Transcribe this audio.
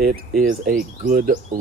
It is a good